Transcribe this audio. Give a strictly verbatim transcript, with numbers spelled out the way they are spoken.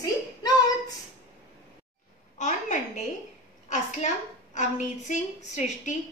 Notes. On Monday, Aslam, Avneet Singh, Srishti.